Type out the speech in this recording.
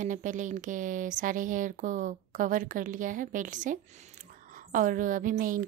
मैंने पहले इनके सारे हेयर को कवर कर लिया है बेल्ट से और अभी मैं।